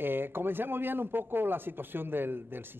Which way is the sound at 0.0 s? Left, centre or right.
Right.